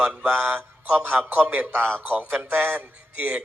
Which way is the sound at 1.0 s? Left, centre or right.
Right.